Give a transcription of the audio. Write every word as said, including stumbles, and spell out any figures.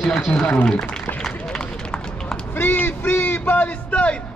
Al Cezarului. Free, free Palestine!